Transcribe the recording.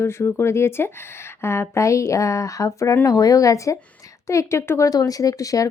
শুরু করে দিয়েছে। প্রায় হাফ রান্না হয়েও গেছে। তো একটু একটু করে তোমাদের সাথে একটু শেয়ার।